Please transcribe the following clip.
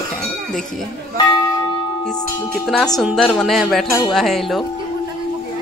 देखिए इस कितना सुंदर बने बैठा हुआ है ये लोग।